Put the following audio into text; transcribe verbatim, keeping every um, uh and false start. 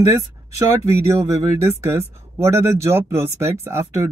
In this short video, we will discuss what are the job prospects after.